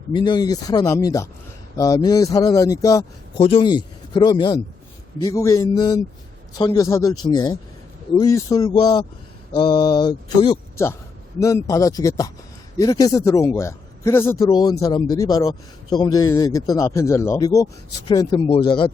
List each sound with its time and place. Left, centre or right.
0.1 s a man's voice: centre